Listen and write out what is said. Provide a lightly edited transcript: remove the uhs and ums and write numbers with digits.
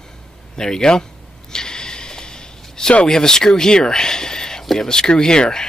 There you go. So we have a screw here. We have a screw here.